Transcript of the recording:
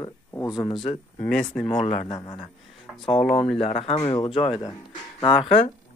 O'zimizni местный mollardan mana. Sog'lomliklari hamma yo'g'i joyida. Narxi?